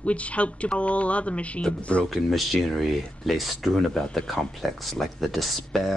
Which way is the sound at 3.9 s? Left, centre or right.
Centre.